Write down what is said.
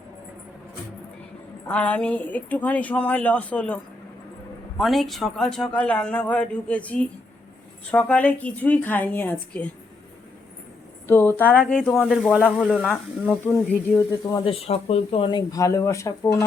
আর আমি একটুখানি সময় লস হলো, অনেক সকাল সকাল রান্নাঘরে ঢুকেছি, সকালে কিছুই খাইনি আজকে। তো তার আগেই তোমাদের বলা হলো না। নতুন ভিডিওতে তোমাদের সকলকে অনেক ভালোবাসা, প্রণাম।